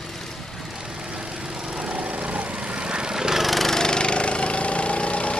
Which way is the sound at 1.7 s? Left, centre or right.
Right.